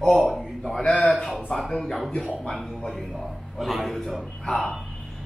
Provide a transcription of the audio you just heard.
哦，原來咧頭髮都有啲學問嘅喎，原來我哋叫做嚇。